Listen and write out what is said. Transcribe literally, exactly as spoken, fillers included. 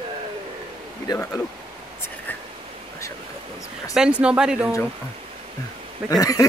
You don't look. Ben's nobody don't. Make